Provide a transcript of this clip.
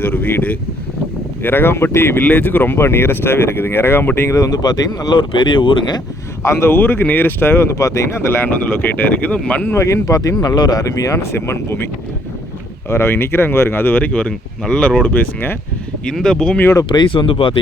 ஒரு வீடு எரகாம்பட்டி வில்லேஜுக்கு ரொம்ப நியரஸ்ட்டாகவே இருக்குதுங்க. எரகாம்பட்டிங்கிறது வந்து பார்த்திங்கன்னா நல்ல ஒரு பெரிய ஊருங்க. அந்த ஊருக்கு நியரஸ்ட்டாகவே வந்து பார்த்திங்கன்னா அந்த லேண்ட் வந்து லொக்கேட் ஆகிருக்குது. மண் வகைன்னு பார்த்தீங்கன்னா நல்ல ஒரு அருமையான செம்மண் பூமி. அவர் அவங்க நிற்கிறாங்க பாருங்க, அது வரைக்கும் வருங்க. நல்ல ரோடு பேஸுங்க. இந்த பூமியோட ப்ரைஸ் வந்து பார்த்திங்கன்னா